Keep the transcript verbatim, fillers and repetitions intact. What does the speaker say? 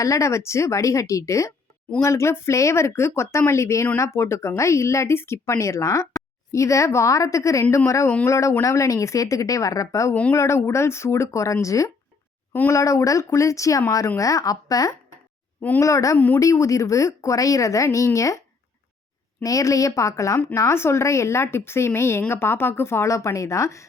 சல்லடை வச்சு வடிகட்டிட்டு உங்களுக்கு ஃப்ளேவருக்கு கொத்தமல்லி வேணும்னா போட்டுக்கோங்க, இல்லாட்டி ஸ்கிப் பண்ணிடலாம். இதை வாரத்துக்கு ரெண்டு முறை உங்களோட உணவில் நீங்கள் சேர்த்துக்கிட்டே வர்றப்ப உங்களோட உடல் சூடு குறைஞ்சு உங்களோட உடல் குளிர்ச்சியாக மாறுங்க. அப்போ உங்களோட முடி உதிர்வு குறையிறத நீங்கள் நேர்லேயே பார்க்கலாம். நான் சொல்கிற எல்லா டிப்ஸையுமே எங்கள் பாப்பாவுக்கு ஃபாலோ பண்ணி தான்.